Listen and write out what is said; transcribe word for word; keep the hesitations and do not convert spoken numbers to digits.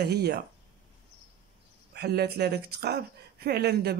هي وحلات لها داك التقاب فعلا دابا.